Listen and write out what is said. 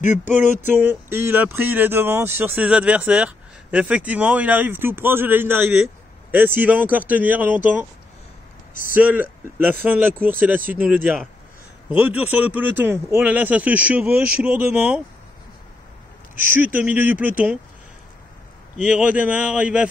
Du peloton, il a pris les devants sur ses adversaires. Effectivement, il arrive tout proche de la ligne d'arrivée. Est-ce qu'il va encore tenir longtemps? Seule la fin de la course et la suite nous le dira. Retour sur le peloton. Oh là là, ça se chevauche lourdement. Chute au milieu du peloton. Il redémarre, il va